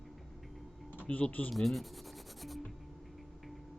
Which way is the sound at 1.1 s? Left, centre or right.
Left.